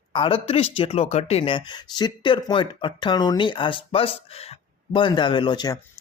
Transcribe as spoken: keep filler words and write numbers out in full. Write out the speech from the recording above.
આડત્રીસ જેટલો ઘટીને સિત્તેર પોઈન્ટ અઠ્ઠાણુંની આસપાસ બંધ આવેલો છે.